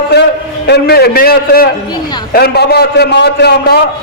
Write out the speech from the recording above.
আছে, এর মেয়ে আছে, এর বাবা আছে, মা আছে, আমরা।